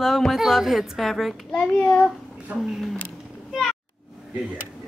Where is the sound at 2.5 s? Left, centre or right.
Right.